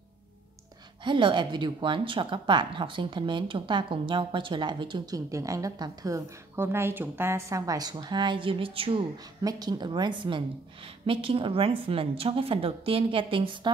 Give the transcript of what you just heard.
Hello everyone, chào các bạn, học sinh thân mến, chúng ta cùng nhau quay trở lại với chương trình tiếng Anh lớp 8 thường. Hôm nay chúng ta sang bài số 2, Unit 2, Making Arrangement. Making Arrangement, trong cái phần đầu tiên Getting Started.